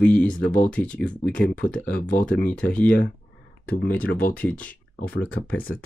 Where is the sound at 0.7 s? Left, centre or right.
Centre.